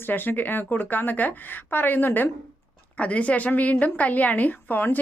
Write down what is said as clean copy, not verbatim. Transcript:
Station കൊടുക്കാന്നൊക്കെ പറയുന്നുണ്ട്. അതിനുശേഷം വീണ്ടും കല്യാണി ഫോൺ.